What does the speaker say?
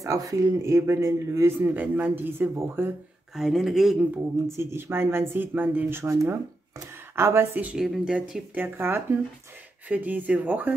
Auf vielen Ebenen lösen, wenn man diese Woche keinen Regenbogen sieht. Ich meine, wann sieht man den schon, ne? Aber es ist eben der Tipp der Karten für diese Woche.